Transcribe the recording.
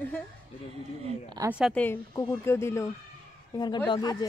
আর সাথে কুকুরকেও দিল এখানকার ডগি।